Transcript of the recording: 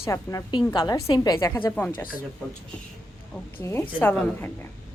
আপনার pink colour, same price 1050। 1050। ওকে, সালোয়ার থাকবে।